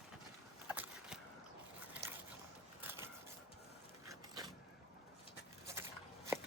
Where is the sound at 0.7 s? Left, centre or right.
Centre.